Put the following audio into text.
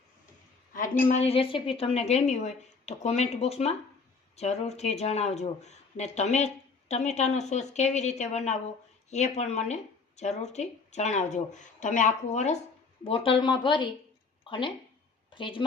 આજની મારી રેસીપી તમને ગમી હોય તો કોમેન્ટ બોક્સમાં જરૂરથી જણાવજો અને તમે ટમેટાનો સોસ કેવી રીતે બનાવવો એ પણ મને જરૂરથી જણાવજો. તમે આખું વરસ બોટલમાં ભરી અને ફ્રીજમાં.